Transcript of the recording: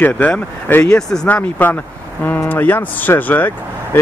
7. Jest z nami pan Jan Strzeżek.